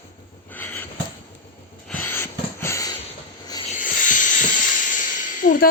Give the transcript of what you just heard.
Burada.